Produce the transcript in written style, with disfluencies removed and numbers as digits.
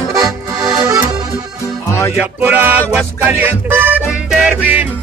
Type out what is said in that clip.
Allá por Aguascalientes, un derbi.